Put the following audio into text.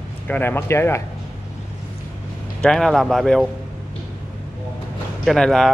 Cái này mất chế rồi. Cán nó làm lại BU. Cái này là.